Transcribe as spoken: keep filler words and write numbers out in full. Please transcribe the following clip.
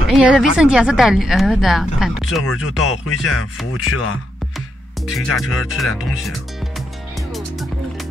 哎呀，这卫生间是带呃的。这会儿就到辉县服务区了，停下车吃点东西。